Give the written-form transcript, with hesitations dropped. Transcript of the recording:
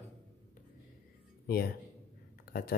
Ya, kaca.